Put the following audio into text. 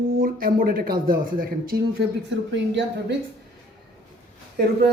ফুল embroidery কাজ দেওয়া আছে। দেখেন চিনুন ফেব্রিক্সের উপরে ইন্ডিয়ান ফেব্রিক্স, এর উপরে।